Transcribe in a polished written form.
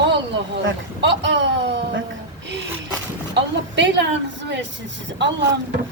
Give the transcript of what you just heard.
Allah Allah. Bak. Aa. Bak. Allah belanızı versin siz. Allah'ım.